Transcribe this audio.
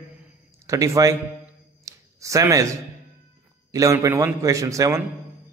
35, same as 11.1 question 7.